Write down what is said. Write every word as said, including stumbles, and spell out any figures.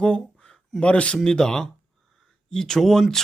말했습니다. 이 조원철.